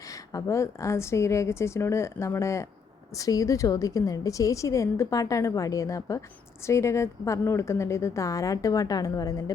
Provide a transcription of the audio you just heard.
അപ്പോൾ ശ്രീരേഖ ചേച്ചിനോട് നമ്മുടെ ശ്രീതു ചോദിക്കുന്നുണ്ട്, ചേച്ചി ഇത് എന്ത് പാട്ടാണ് പാടിയത്? അപ്പോൾ ശ്രീരേഖ പറഞ്ഞു കൊടുക്കുന്നുണ്ട്, ഇത് താരാട്ട് പാട്ടാണെന്ന് പറയുന്നുണ്ട്.